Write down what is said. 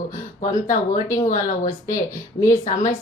కొంత ఓటింగ్ వల్ల వస్తే మీ సమస్య.